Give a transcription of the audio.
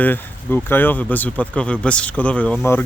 Był krajowy, bezwypadkowy, bezszkodowy. On ma